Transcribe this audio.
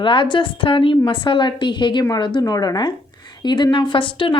Rajasthani masala tea ಹೇಗೆ ಮಾಡೋದು ನೋಡೋಣ. ಇದನ್ನು ಫಸ್ಟು.